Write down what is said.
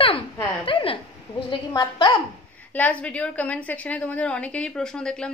হ্যাঁ, তাই না? বুঝলে কি মারতাম। লাস্ট ভিডিওর কমেন্ট সেকশনে তোমাদের অনেকেরই প্রশ্ন দেখলাম।